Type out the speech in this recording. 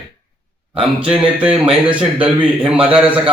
आमचे नेते महेंद्र शेठ दलवी हे मदाऱ्याचं काम.